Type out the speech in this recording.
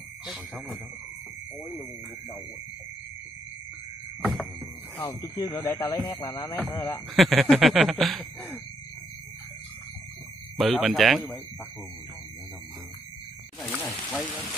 Còn sống, còn sống. Ôi luôn gục đầu. Không, chút xíu nữa để tao lấy nét là nó nét nữa rồi đó. Bự bành tráng. Tắt luôn rồi còn nữa đâu. Cái này quay.